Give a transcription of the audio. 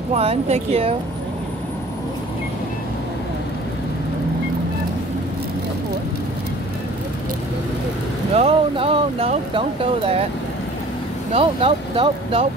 One, thank you. No, no, no, don't do that. No, nope, nope, nope.